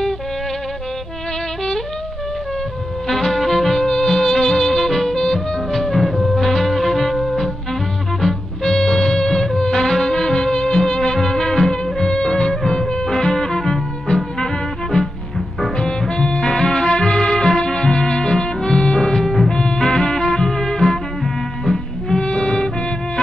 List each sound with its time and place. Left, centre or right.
3.1 s music: centre
19.2 s music: centre
19.9 s music: left
22.2 s music: left